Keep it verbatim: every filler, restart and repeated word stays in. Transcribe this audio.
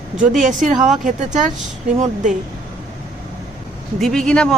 যদি এসির হাওয়া খেতে চাস, রিমোট দে। দিবি কিনা বল।